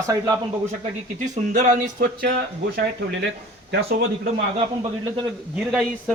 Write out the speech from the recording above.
साईडला आपण बघू शकता की किती सुंदर आणि स्वच्छ गोशाळेत ठेवलेले आहेत. त्यासोबत इकडं मागं आपण बघितलं तर गिरगाई.